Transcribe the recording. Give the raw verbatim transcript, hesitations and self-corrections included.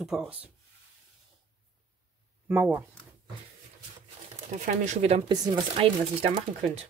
Super aus. Mauer. Da fallen mir schon wieder ein bisschen was ein, was ich da machen könnte.